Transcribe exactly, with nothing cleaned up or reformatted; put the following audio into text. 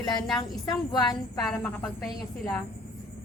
Sila ng isang buwan para makapagpahinga sila.